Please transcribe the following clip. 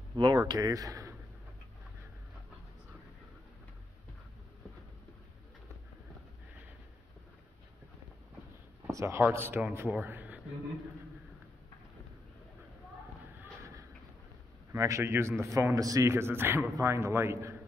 Lower cave. It's a hard stone floor. I'm actually using the phone to see because it's amplifying the light.